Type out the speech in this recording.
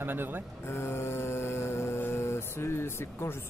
À manœuvrer? C'est quand je suis